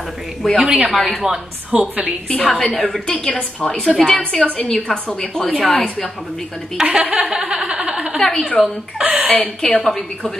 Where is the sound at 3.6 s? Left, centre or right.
Centre.